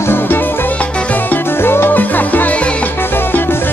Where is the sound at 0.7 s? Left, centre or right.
Left.